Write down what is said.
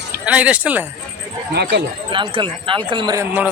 ಅಣ್ಣ, ಇದೆಷ್ಟಲ್ಲ? ನಾಲ್ಕಲ್ಲ. ನಾಲ್ಕಲ್ಲ, ನಾಲ್ಕಲ್ಲಿ ಮರಿ ಅಂತ ನೋಡೋ.